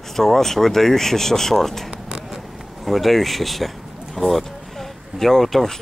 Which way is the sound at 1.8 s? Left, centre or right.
Right.